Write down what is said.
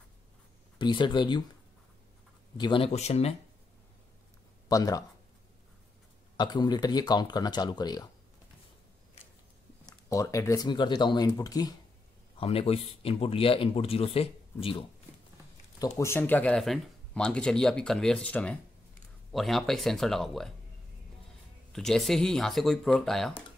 Preset value given है question में 15, accumulator ये काउंट करना चालू करेगा। और एड्रेसिंग कर देता हूँ मैं इनपुट की, हमने कोई इनपुट लिया है इनपुट 0 से 0। तो क्वेश्चन क्या कह रहा है फ्रेंड, मान के चलिए आपकी कन्वेयर सिस्टम है और यहाँ पर एक सेंसर लगा हुआ है। तो जैसे ही यहाँ से कोई प्रोडक्ट आया